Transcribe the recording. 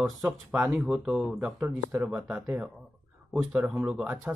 और स्वच्छ पानी हो तो डॉक्टर जिस तरह बताते हैं उस तरह हम लोग को अच्छा।